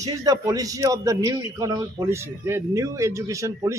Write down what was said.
This is the policy of the new economic policy, je new education policy.